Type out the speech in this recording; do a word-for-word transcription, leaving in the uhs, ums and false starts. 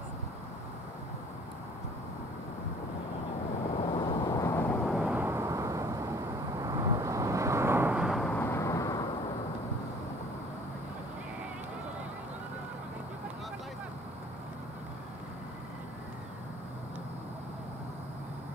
(no speech)